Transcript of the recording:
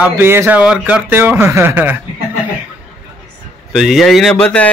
आप भी ऐसा वर्क करते हो? तो जीजा जी ने बताया।